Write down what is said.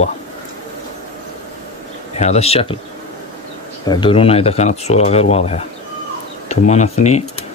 بهذا الشكل. اعذرونا إذا كانت الصورة غير واضحة. ثم نثني.